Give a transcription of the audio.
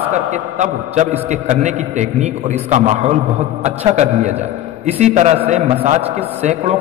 करके तब जब इसके करने की टेक्निक और इसका माहौल बहुत अच्छा कर लिया जाए। इसी तरह से मसाज के सैकड़ों।